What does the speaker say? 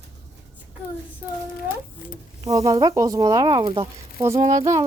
Sıkılırız. Olmaz bak, ozmolar var burada. Ozmolardan.